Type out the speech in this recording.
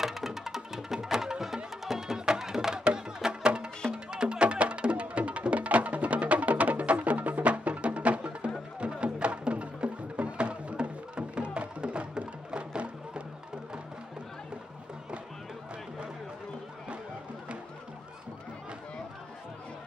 (no speech)